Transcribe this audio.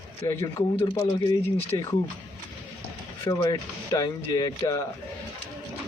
তো একজন কবুতর পালকের এই জিনিসটাই খুব ফেভারিট টাইম, যে একটা।